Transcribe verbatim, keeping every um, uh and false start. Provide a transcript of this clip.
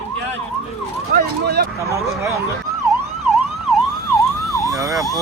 હવે.